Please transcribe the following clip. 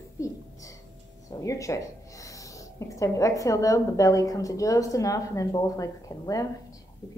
Feet. So your choice. Next time you exhale though, the belly comes in just enough and then both legs can lift. If